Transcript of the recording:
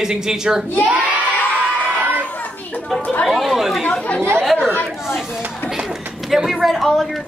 Amazing teacher? Yeah! All of these letters. Yeah, we read all of your.